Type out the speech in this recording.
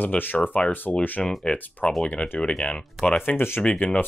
Isn't a surefire solution, it's probably going to do it again. But I think this should be a good enough